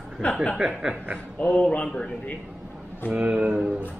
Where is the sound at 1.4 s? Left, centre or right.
Left.